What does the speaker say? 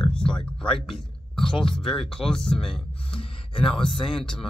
It's like right close, very close to me. And I was saying to